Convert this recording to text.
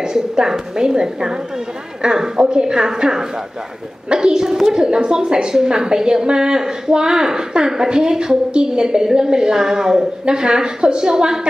ชูกลั่นไม่เหมือนกัน อ่ะโอเค pass ค่ะ เมื่อกี้ฉันพูดถึงน้ำส้มสายชูหมักไปเยอะมาก ว่าต่างประเทศเขากินกันเป็นเรื่องเป็นราวนะคะ เขาเชื่อว่า